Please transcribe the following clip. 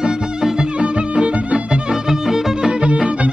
(no speech)